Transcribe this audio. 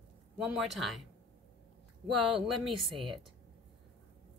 One more time. Well, let me say it.